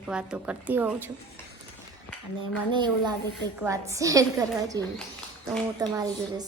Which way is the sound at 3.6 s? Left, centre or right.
Centre.